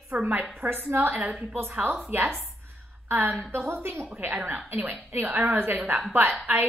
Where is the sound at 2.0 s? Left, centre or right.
Right.